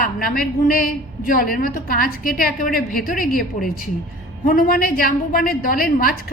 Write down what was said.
রাম নামের গুণে জলের মতো কাঁচ কেটে একেবারে ভেতরে গিয়ে পড়েছি। হনুমানের জাম্বুবানের দলের মাঝখানে।